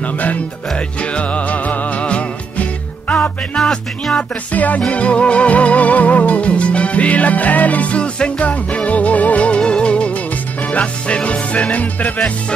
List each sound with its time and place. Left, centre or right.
0.0 s music: left
3.6 s speech: centre
4.2 s music: left